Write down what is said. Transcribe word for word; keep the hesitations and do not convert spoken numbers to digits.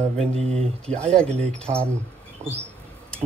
Wenn die die Eier gelegt haben.